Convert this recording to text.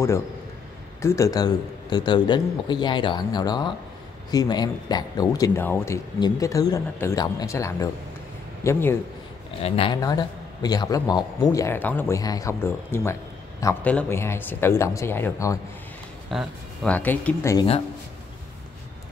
Được. Cứ từ từ, từ từ đến một cái giai đoạn nào đó, khi mà em đạt đủ trình độ thì những cái thứ đó nó tự động em sẽ làm được. Giống như nãy anh nói đó, bây giờ học lớp 1 muốn giải bài toán lớp 12 không được, nhưng mà học tới lớp 12 sẽ tự động sẽ giải được thôi. Đó. Và cái kiếm tiền á.